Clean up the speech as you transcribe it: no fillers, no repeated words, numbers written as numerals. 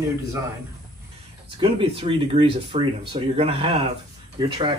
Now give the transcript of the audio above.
New design. It's going to be 3 degrees of freedom. So you're going to have your track.